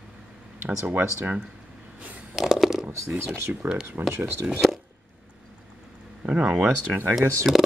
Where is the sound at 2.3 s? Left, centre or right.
Centre.